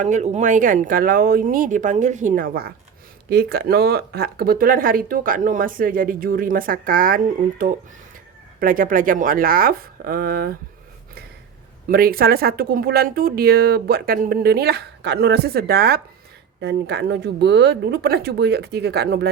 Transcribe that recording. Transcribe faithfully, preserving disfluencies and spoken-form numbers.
Panggil umai kan. Kalau ini dia panggil hinawa. Okey, Kak Noh, ha, kebetulan hari tu Kak Noh masa jadi juri masakan untuk pelajar-pelajar mualaf. Uh, mereka, salah satu kumpulan tu dia buatkan benda ni lah. Kak Noh rasa sedap dan Kak Noh cuba. Dulu pernah cuba ketika Kak Noh belajar.